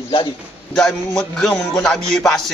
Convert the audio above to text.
Gade. Mwen granmoun konn abiye pase.